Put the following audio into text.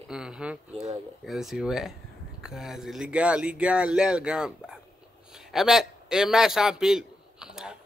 Gen bagay. Yo si wè. Kraze. Li gen anlè, li gen anba. Enben, e mèsi anpil.